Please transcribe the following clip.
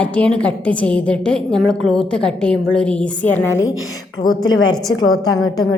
Pattern cut ചെയ്തിട്ട് നമ്മൾ cloth cut ചെയ്യുമ്പോൾ ഒരു ഈസി പറഞ്ഞാൽ ക്ലോത്തിൽ വരച്ച് ക്ലോത്ത് അങ്ങോട്ടും.